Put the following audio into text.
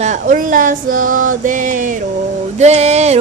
올라서 대로.